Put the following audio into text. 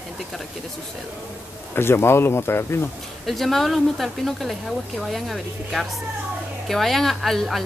Gente que requiere su cédula. ¿El llamado a los matagalpinos? El llamado a los matagalpinos que les hago es que vayan a verificarse, que vayan al